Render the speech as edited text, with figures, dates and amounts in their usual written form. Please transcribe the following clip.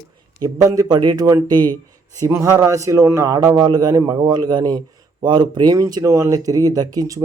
ఇబ్బంది పడేటువంటి సింహరాశిలో ఉన్న ఆడవాళ్ళు కానీ మగవాళ్ళు కానీ వారు ప్రేమించిన వాళ్ళని తిరిగి దక్కించుకునే.